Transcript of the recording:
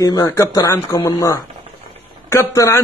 ما كتر عندكم النار، كتر.